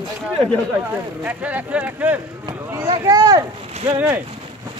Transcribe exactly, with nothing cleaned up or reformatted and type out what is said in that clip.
Gel. Gel.